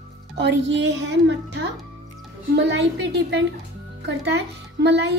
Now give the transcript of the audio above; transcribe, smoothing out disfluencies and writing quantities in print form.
और ये है मट्ठा, मलाई पे डिपेंड करता है, मलाई।